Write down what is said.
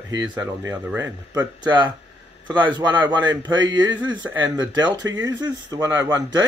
Here's that on the other end. But for those 101MP users and the Delta users, the 101D,